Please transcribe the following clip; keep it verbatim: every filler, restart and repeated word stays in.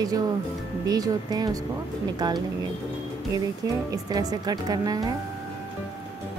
जो बीज होते हैं उसको निकाल लेंगे। ये देखिए इस तरह से कट करना है।